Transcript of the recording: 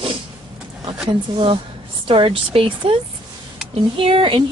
All kinds of little storage spaces in here, in